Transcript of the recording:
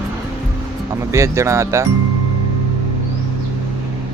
અમે બે જ જણા હતા.